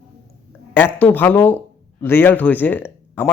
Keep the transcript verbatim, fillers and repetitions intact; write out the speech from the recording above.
এত ভালো রেজাল্ট হয়েছে। আমার।